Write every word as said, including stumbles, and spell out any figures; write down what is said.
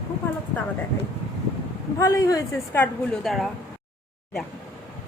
খুব ভালো তো, তারা দেখাই, ভালোই হয়েছে স্কার্টগুলো। দাঁড়া দেখো।